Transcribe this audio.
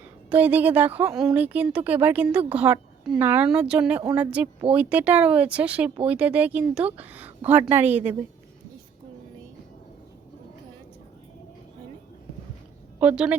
তো এদিকে দেখো উনি কিন্তু এবার কিন্তু ঘট নাড়ানোর জন্যে ওনার যে পৈতেটা রয়েছে সেই পৈতে দিয়ে কিন্তু ঘট নাড়িয়ে দেবে। ওর জন্য।